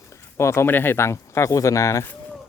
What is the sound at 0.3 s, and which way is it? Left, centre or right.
Speech, left.